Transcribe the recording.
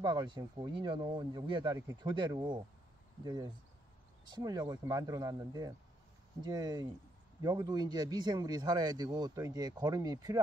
수박을 심고 2년 후 이제 위에다 이렇게 교대로 이제 심으려고 이렇게 만들어 놨는데, 이제 여기도 이제 미생물이 살아야 되고 또 이제 거름이 필요.